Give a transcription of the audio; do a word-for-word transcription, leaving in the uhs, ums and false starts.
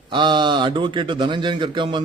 ಆ ಅಡ್ವೊಕೇಟ್ ಧನಂಜಯನ್ ಕರ್ಕೊಂಬಂದು.